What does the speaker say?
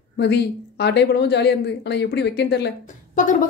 மதி ஆட்டை படமும் ஜாலியாக இருந்து, ஆனால் எப்படி வைக்கன்னு தெரில. பக்கம்.